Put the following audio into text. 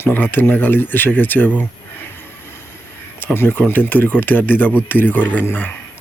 আপনার হাতের নাগালে এসে গেছে এবং আপনি কন্টেন্ট তৈরি করতে আর দ্বিধাবোধ তৈরি করবেন না।